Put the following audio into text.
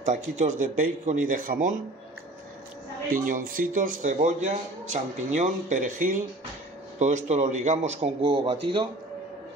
Taquitos de bacon y de jamón, piñoncitos, cebolla, champiñón, perejil. Todo esto lo ligamos con huevo batido.